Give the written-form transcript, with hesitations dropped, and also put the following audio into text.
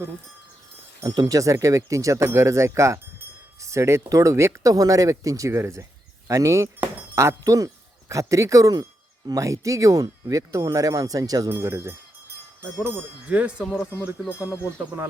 आणि तुमच्यासारख्या व्यक्तींची आता गरज आहे का? सडेतोड व्यक्त होणाऱ्या व्यक्तींची गरज आहे आणि आतून खात्री करून माहिती घेऊन व्यक्त होणाऱ्या माणसांची अजून गरज आहे. नाही, बरोबर. जे समोरासमोर येते लोकांना बोलता पण आलं.